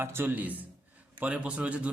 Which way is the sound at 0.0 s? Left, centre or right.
Right.